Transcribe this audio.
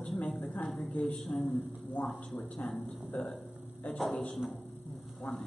To make the congregation want to attend the educational format.